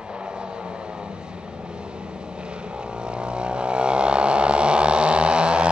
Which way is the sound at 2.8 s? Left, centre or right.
Centre.